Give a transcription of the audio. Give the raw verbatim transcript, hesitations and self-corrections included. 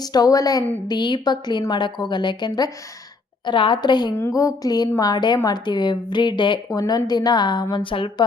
ಸ್ಟೌವೆಲ್ಲ ಏನು ಡೀಪಾಗಿ ಕ್ಲೀನ್ ಮಾಡೋಕ್ಕೆ ಹೋಗಲ್ಲ, ಯಾಕೆಂದರೆ ರಾತ್ರಿ ಹೇಗೂ ಕ್ಲೀನ್ ಮಾಡೇ ಮಾಡ್ತೀವಿ ಎವ್ರಿ ಡೇ. ಒಂದೊಂದು ದಿನ ಒಂದು ಸ್ವಲ್ಪ.